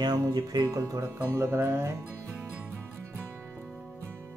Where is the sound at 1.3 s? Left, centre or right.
Right.